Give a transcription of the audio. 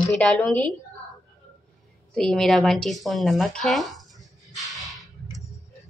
भी डालूँगी। तो ये मेरा 1 टीस्पून नमक है।